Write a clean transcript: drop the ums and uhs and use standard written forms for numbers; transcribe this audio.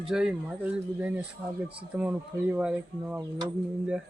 જય માતાજી, બધાને સ્વાગત છે તમારું ફરીવાર એક નવા વ્લોગની અંદર.